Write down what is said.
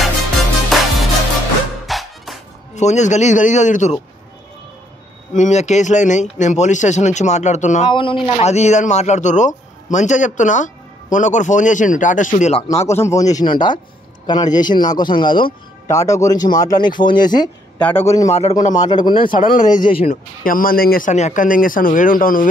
Phone చేసి గలీజ్ గలీజ్గా తిడుతుర్రు, మీ మీద కేసులు అయినాయి, నేను పోలీస్ స్టేషన్ నుంచి మాట్లాడుతున్నా, అది ఇది అని మాట్లాడుతుర్రు. మంచిగా చెప్తున్నా, మొన్న ఒకడు ఫోన్ చేసిండు టాటా స్టూడియోలో, నా కోసం ఫోన్ చేసిండంట. కానీ వాడు చేసింది నా కోసం కాదు, టాటా గురించి మాట్లాడనీకి ఫోన్ చేసి టాటా గురించి మాట్లాడకుండా మాట్లాడకుండా సడన్గా రేజ్ చేసిండు. నీ అమ్మని దెంగేస్తాను, నీ అక్కని దెంగేస్తాను, నువ్వు ఏడుంటావు, నువ్వు.